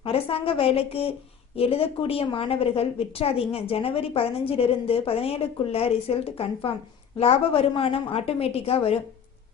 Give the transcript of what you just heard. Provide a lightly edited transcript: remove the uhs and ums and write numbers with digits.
அரசாங்க வேலைக்கு எழுதக்கூடிய மாணவர்கள் விற்றாதீங்க. ஜனவரி 15லிருந்து 17க்குள்ள ரிசல்ட் கன்ஃபார்ம். லாப வருமானம் ஆட்டோமேட்டிக்காக வரும்.